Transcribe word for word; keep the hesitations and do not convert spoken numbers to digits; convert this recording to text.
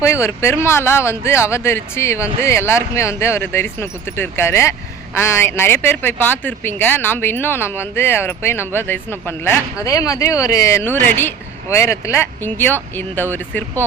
போய் ஒரு பெருமாளாக வந்து அவதரித்து வந்து எல்லாருக்குமே வந்து அவர் தரிசனம் கொடுத்துட்டு இருக்காரு. ஆஹ் நிறைய பேர் போய் பார்த்துருப்பீங்க. நாம் இன்னும் நம்ம வந்து அவரை போய் நம்ம தரிசனம் பண்ணல. அதே மாதிரி ஒரு நூறு அடி உயரத்தில் இங்கேயும் இந்த ஒரு சிற்பம்.